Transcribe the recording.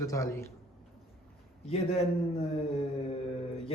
Detali. Jeden.